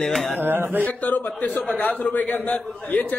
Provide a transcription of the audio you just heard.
Check करो 3250 रुपए के अंदर ये।